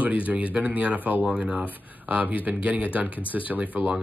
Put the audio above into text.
What he's doing. He's been in the NFL long enough. He's been getting it done consistently for long